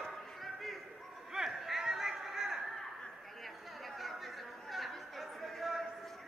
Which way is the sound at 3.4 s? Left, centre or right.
Centre.